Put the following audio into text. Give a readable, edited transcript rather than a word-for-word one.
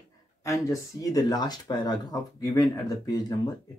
And just see the last paragraph given at the page number.